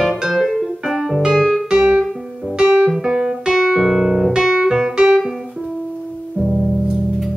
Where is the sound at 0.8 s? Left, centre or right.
Centre.